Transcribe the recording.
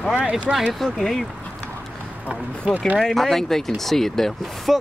All right, it's right here, fucking here. Are you fucking ready, man? I think they can see it though. Fuck.